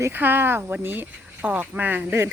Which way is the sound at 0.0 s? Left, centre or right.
Right.